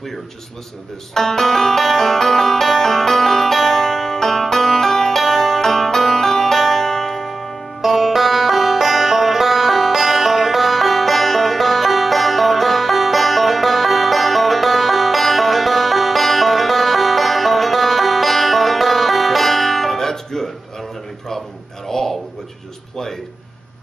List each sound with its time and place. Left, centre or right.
1.1 s music: centre
7.8 s music: centre
21.8 s a sound: centre